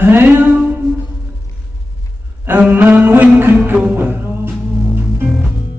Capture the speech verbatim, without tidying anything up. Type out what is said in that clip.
Hand, and then we could go at all.